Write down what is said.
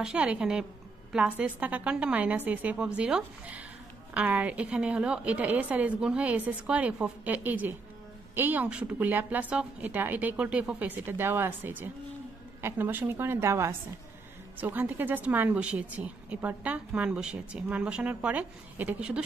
আসে, আর এখানে plus S থাকার কারণটা minus s f of zero। আর এখানে হলো এটা এস আর এস গুণ হয়ে S square F of, এই যে এই অংশটুকু ল্যাপ্লাস অফ এটা, এটা equal to f of s, এটা দেওয়া আছে, এই যে 1 নম্বর সমীকরণে দেওয়া আছে। সো ওখান থেকে জাস্ট মান বসিয়েছি, এই পার্টটা মান বসিয়েছি। মান বসানোর পরে এটাকে শুধু